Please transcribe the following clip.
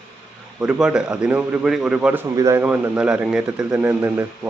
ഒരുപാട് അതിന് ഒരുപാട് സംവിധായകന്മാരുണ്ട്. എന്നാൽ അരങ്ങേറ്റത്തിൽ തന്നെ എന്തുണ്ട്?